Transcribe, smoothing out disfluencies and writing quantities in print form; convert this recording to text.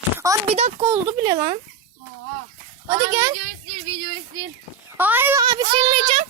Abi bir dakika oldu bile lan. Hadi gel. Videoyu sil, videoyu sil. Hayır abi silmeyeceğim.